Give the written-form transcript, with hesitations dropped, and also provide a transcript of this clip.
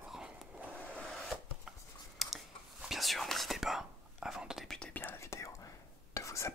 Bien sûr, n'hésitez pas, avant de débuter bien la vidéo, de vous abonner.